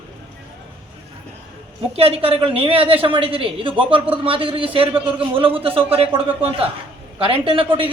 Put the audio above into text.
ಮುಖ್ಯಾಧಿಕಾರಿಗಳು ನೀವೇ ಆದೇಶ ಮಾಡಿದ್ದೀರಿ, ಇದು ಗೋಪಾಲ್ಪುರದ ಮಾದಿಗರಿಗೆ ಸೇರಬೇಕು, ಅವ್ರಿಗೆ ಮೂಲಭೂತ ಸೌಕರ್ಯ ಕೊಡಬೇಕು ಅಂತ. ಕರೆಂಟನ್ನು ಕೊಟ್ಟಿದ್ದೀರಿ.